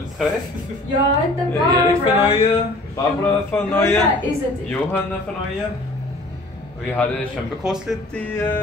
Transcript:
Tre. Jeg heter Erik fra Norge, Barbara fra Norge, Johan er fra Norge. Og vi har det kjempekoselig i.